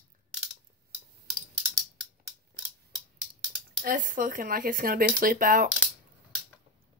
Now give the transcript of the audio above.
It's looking like it's going to be a sleep out.